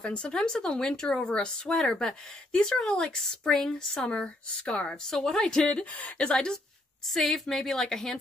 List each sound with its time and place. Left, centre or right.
0.0 s speech: centre
5.9 s speech: left
7.1 s a woman's voice: centre